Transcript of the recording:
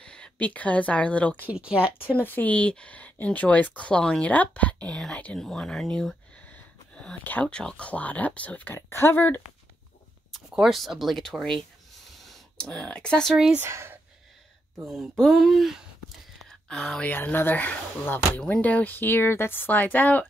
because our little kitty cat Timothy enjoys clawing it up, and I didn't want our new couch all clawed up, so we've got it covered. Of course, obligatory accessories. Boom, boom. We got another lovely window here that slides out.